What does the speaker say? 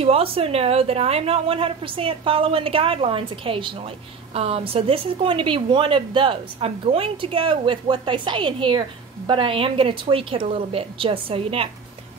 You also know that I am not 100% following the guidelines occasionally. So this is going to be one of those. I'm going to go with what they say in here, but I am going to tweak it a little bit, just so you know.